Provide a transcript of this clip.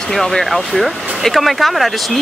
Het is nu alweer 11 uur. Ik kan mijn camera dus niet.